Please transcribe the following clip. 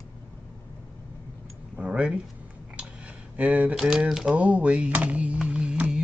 Alrighty. And as always,